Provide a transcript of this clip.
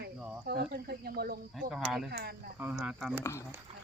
เพราะว่าเพิ่นเคยยังบ่ลง ให้เขาหาเลย พานน่ะ เอาหาตามหน้าที่เขา